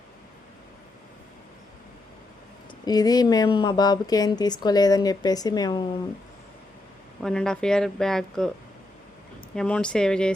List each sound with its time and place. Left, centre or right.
2.8 s speech: centre
7.2 s speech: centre
9.6 s speech: centre